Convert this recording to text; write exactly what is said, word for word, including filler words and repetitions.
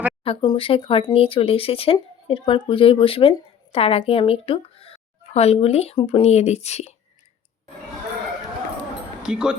ঠাকুরমশাই ঘট নিয়ে চলে এসেছেন, এরপর পুজোয় বসবেন। তার আগে আমি একটু ফলগুলি বুনিয়ে দিচ্ছি। কি?